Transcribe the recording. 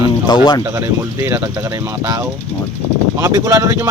Tauhan. Nadagdagan na yung molde, nadagdagan na yung mga tao. Mga Bicolano rin yung